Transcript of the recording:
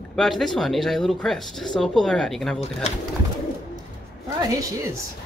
But this one is a little crest, so I'll pull her out, you can have a look at her. Alright, here she is.